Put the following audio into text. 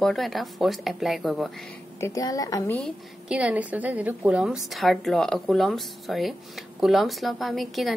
ওপৰতো এটা force apply কৰিব। তেতিয়াহ'লে আমি কি জানিছিলোঁ যে যিটো Coulomb's third law, Coulomb's, sorry, Coulomb's law পৰা আমি কি জানি?